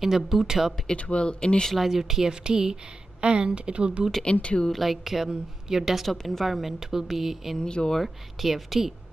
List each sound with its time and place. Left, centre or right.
0.0 s speech: centre
0.9 s a man's voice: left
1.8 s speech: centre
2.4 s a woman's voice: centre
4.2 s a man's voice: left
4.7 s a woman's voice: centre
6.0 s a woman's voice: centre
7.5 s a man's voice: centre
8.0 s a woman's voice: centre